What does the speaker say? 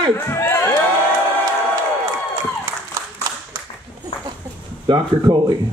Dr. Coley.